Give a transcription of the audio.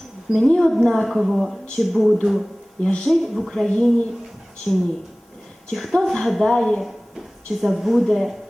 Мені однаково, чи буду я жить в Україні, чи ні, чи хто згадає, чи забуде.